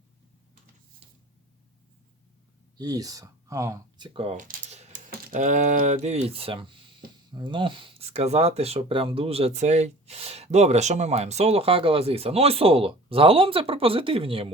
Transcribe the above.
Іса. А, цікаво. Дивіться. Ну, сказати, що прям дуже цей. Добре, що ми маємо? Соло, Хагалаз, Іса. Ну, ось соло. Загалом це про позитивні емоції.